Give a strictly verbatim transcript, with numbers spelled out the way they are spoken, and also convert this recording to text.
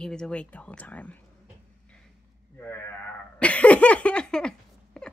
He was awake the whole time. Yeah.